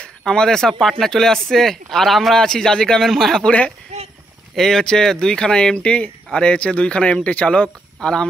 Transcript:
আমাদের সব পার্টনার চলে আসছে, আর আমরা আছি জাজিগ্রামের মায়াপুরে। এই হচ্ছে দুইখানা এমটি, আর এই হচ্ছে দুইখানা এমটি চালক, আর আমরা।